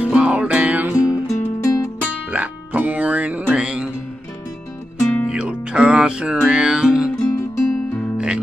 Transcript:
Fall down like pouring rain. You'll toss around and